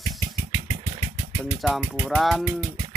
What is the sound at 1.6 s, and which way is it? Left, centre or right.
Music, centre.